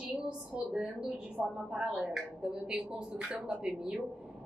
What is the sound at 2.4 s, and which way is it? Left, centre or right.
A woman's voice, centre.